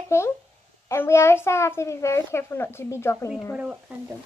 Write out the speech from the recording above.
Thing, and we also have to be very careful not to be dropping it. And